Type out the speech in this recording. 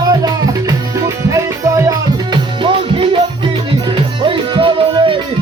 কোথায় দয়াল মহিয়দ্দিন ওই চরণে।